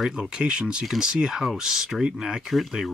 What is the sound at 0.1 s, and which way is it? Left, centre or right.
Speech, centre.